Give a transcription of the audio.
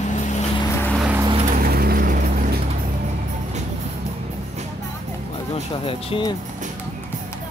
Mais uma charretinha.